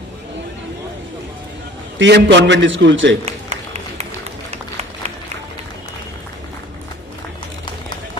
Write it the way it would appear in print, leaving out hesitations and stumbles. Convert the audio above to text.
TM convent school से।